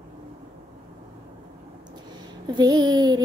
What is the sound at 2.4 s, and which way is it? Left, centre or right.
Child singing, centre.